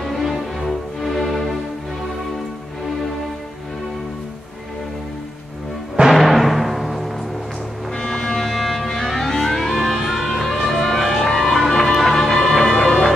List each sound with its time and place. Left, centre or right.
0.0 s music: centre
6.0 s timpani: centre
7.9 s music: centre
8.4 s music: centre